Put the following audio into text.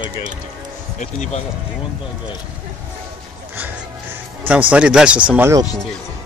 Багажник. Это не багажник, вон багажник. Там, смотри, дальше самолет. Что это?